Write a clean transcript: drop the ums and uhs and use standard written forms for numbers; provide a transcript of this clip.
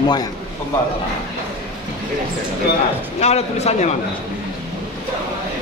Semuanya. Nggak ada tulisannya mana?